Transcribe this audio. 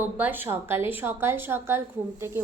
রোববার সকালে সকাল সকাল ঘুম থেকে।